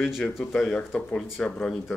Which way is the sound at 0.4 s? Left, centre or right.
Centre.